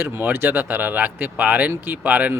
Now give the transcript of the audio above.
মর্যাদা তারা রাখতে পারেন কি পারেন।